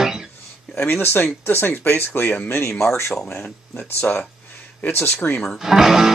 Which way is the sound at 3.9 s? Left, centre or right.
Left.